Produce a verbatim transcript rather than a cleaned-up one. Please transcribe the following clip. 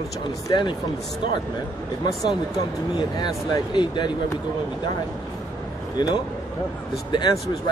Understanding from the start, man. If my son would come to me and ask like, "Hey, Daddy, where we go when we die?" You know, the, the answer is right.